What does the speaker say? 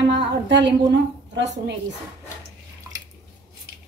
એમાં અડધા લીંબુનો રસ ઉમેરીશું.